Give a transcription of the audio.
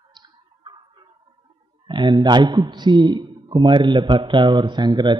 And I could see Kumarila Bhatta or Sankara.